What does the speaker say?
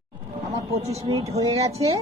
আমার 25 মিনিট হয়ে গেছে।